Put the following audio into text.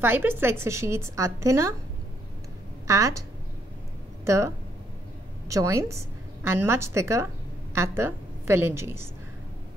Fibrous flexor sheaths are thinner at the joints and much thicker at the phalanges.